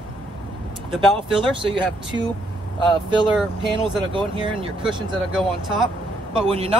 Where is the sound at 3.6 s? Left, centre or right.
Centre.